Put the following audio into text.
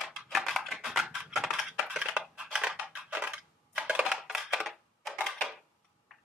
(no speech)